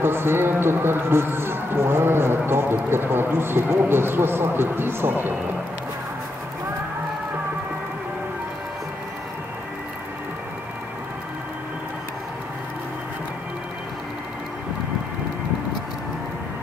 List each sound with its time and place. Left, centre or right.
0.0 s speech: right